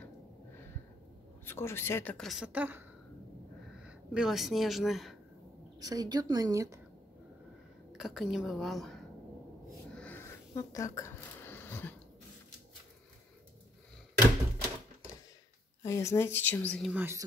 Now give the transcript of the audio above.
Скоро вся эта красота белоснежная сойдет на нет, как и не бывало. Вот так. А я, знаете, чем занимаюсь?